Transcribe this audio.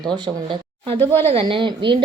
സന്തോഷമുണ്ട്. അതുപോലെ തന്നെ വീണ്ടും.